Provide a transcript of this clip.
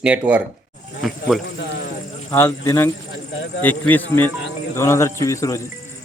Network. बोला. आज दिनांक 21 मे 2024 रोजी.